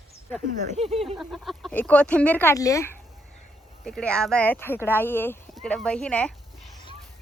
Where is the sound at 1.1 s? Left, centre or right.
Centre.